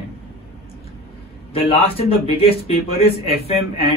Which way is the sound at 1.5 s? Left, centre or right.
Left.